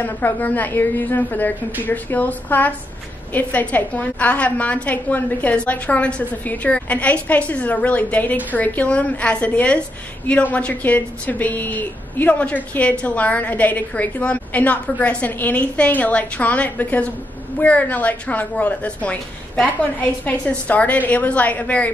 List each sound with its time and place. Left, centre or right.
0.0 s a woman's voice: left